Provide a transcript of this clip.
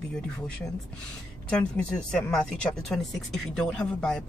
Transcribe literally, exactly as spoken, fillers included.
Be your devotions. Turn with me to Saint Matthew chapter twenty-six. If you don't have a Bible,